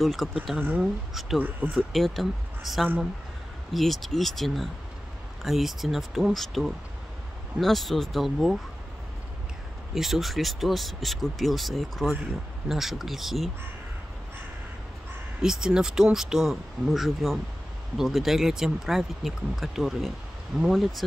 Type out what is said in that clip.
Только потому, что в этом самом есть истина. А истина в том, что нас создал Бог, Иисус Христос искупил своей кровью наши грехи. Истина в том, что мы живем благодаря тем праведникам, которые молятся.